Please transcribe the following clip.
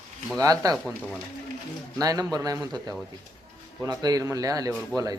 मग आलता का फोन तुम्हाला? नाही, नंबर नाही म्हणतो त्या होती. पुन्हा करील म्हणले, आल्यावर बोलायचं.